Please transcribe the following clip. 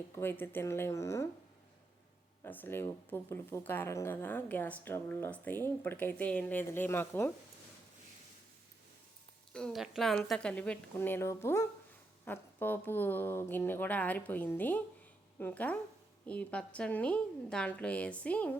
ఎక్కువైతే తినలేము. అసలే ఉప్పు పులుపు కారం కదా, గ్యాస్ ట్రబుల్ వస్తాయి. ఇప్పటికైతే ఏం లేదులే మాకు. అట్లా అంతా కలిపెట్టుకునే లోపు ఆ పోపు గిన్నె కూడా ఆరిపోయింది. ఇంకా ఈ పచ్చడిని దాంట్లో వేసి.